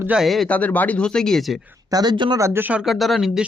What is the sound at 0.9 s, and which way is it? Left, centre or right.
Speech, centre.